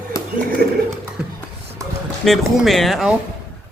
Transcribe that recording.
เน็ตคู่แหมเอา